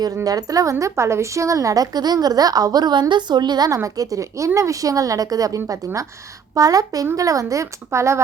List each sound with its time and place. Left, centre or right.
0.3 s speech: right
3.9 s speech: right
6.6 s speech: right